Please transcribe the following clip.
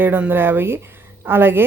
750. అలాగే.